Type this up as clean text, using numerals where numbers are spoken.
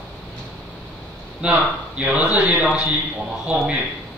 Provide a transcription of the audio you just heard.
那有了这些东西，我们后面。